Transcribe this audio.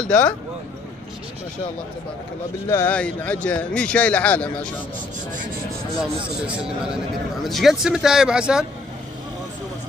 ها؟ ما شاء الله تبارك الله. بالله هاي نعجة مي شايله حالها ما شاء الله. اللهم صل وسلم على نبينا محمد. إيش قد سمتها يا أبو حسن؟